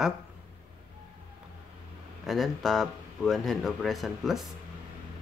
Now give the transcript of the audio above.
Up and then tap one hand operation plus.